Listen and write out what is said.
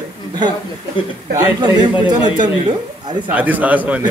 దాంట్లో మేము కూర్చొని వచ్చాం చూడు, అది అది సాహసం అని.